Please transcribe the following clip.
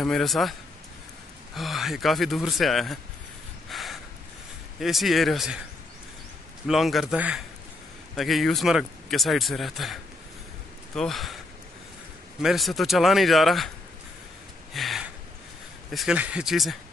मेरे साथ। ये काफ़ी दूर से आया है, इसी एरिया से बिलोंग करता है, ताकि यूसमर्ग के साइड से रहता है। तो मेरे से तो चला नहीं जा रहा, इसके लिए चीज़ें।